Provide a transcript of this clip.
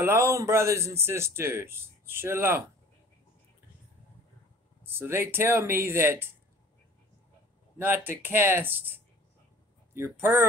Shalom, brothers and sisters. Shalom. So they tell me that not to cast your pearls.